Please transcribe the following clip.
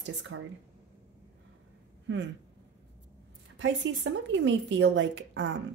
Card. Pisces, some of you may feel like